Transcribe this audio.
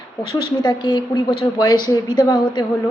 সুস্মিতাকে 20 বছর বয়সে বিধবা হতে হলো।